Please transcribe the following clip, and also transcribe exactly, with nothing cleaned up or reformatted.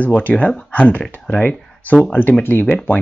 What you have, one hundred, right? So ultimately you get zero point.